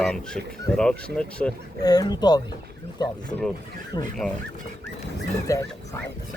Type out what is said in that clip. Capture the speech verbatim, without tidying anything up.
Samczyk roczny czy E, lutowy, lutowy. Z lut- No. Z lutego, fajny.